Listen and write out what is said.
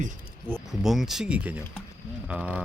구멍치기 개념. 아.